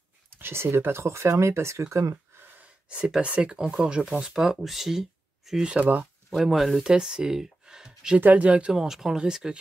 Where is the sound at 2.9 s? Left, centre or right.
Centre.